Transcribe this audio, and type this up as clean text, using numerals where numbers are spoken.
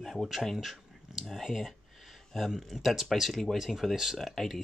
Will change here. That's basically waiting for this AD.